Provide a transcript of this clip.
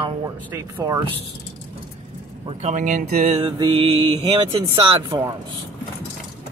Wharton State Forest. We're coming into the Hamilton Sod Farms.